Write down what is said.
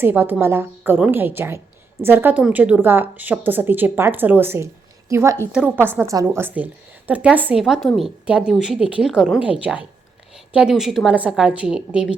सेवा तुम्हाला करून घ्यायच्या आहे. जर का तुमचे दुर्गा सप्तशतीचे पाठ चालू असेल किंवा इतर उपासना चालू असतील तर त्या सेवा तुम्ही त्या दिवशी देखील करून घ्यायच्या आहे. त्या दिवशी तुम्हाला सकाळची देवी.